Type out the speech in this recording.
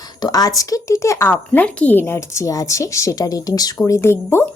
তো আজকের ডেটে আপনার কি এনার্জি আছে সেটা রিডিংস করে দেখব।